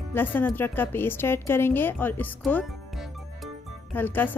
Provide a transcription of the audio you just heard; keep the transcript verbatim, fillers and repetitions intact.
लहसुन अदरक का पेस्ट ऐड करेंगे और इसको हल्का सा।